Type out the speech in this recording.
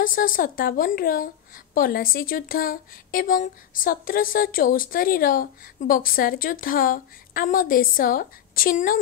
1657ର ପଲାସୀ ଯୁଦ୍ଧ ଏବଂ 1774ର ବକ୍ସାର ଯୁଦ୍ଧ ଆମ ଦେଶ ଛିନ୍ନ।